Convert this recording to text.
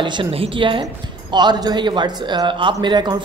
Violation नहीं किया है। और जो है ये आप मेरे अकाउंट।